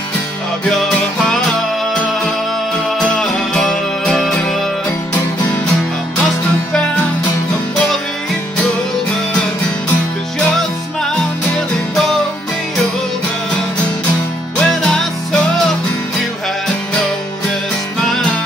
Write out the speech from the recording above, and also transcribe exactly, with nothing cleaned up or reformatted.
Of your heart. I must have found a four-leaf clover, 'cause your smile nearly bowled me over. When I saw you had noticed mine.